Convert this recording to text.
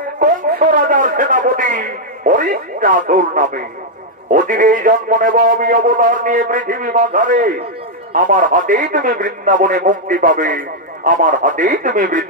কংস রাজার সেনাপতি অরিষ্টাসুর নামে। অচিরেই জন্ম নেব আমি অবতার নিয়ে পৃথিবী মাঝারে। আমার হাতেই তুমি বৃন্দাবনে মুক্তি পাবে, আমার হাতেই তুমি।